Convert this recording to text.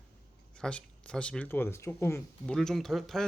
41도가 됐어. 조금 물을 좀 더 타야.